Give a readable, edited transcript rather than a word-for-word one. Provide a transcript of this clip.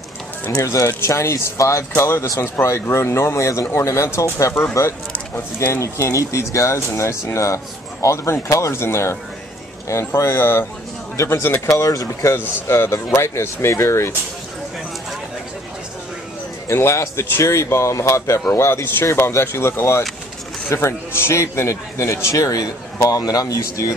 And here's a Chinese 5-color. This one's probably grown normally as an ornamental pepper, but once again, you can't eat these guys. They're nice and all different colors in there. And probably the difference in the colors are because the ripeness may vary. And last, the cherry bomb hot pepper. Wow, these cherry bombs actually look a lot different shape than a cherry bomb that I'm used to.